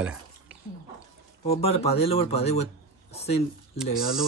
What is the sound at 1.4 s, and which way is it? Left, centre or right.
Speech, centre.